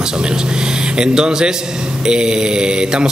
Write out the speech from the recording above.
Más o menos. Entonces, estamos